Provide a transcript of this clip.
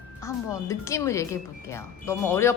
한번 느낌을 얘기해 볼게요. 너무 어렵.